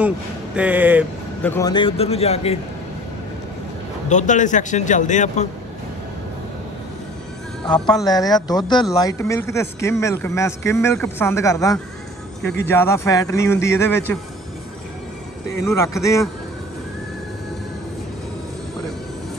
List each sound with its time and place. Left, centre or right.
0.6 s speech: centre
1.4 s speech: centre
4.1 s speech: left
7.8 s speech: centre
15.5 s speech: centre